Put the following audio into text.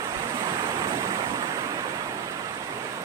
(no speech)